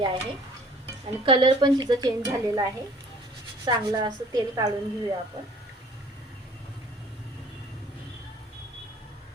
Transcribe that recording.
आहे आणि कलर पण तिचा चेंज झालेला आहे. चांगलं असं तेल काढून घेऊया आपण.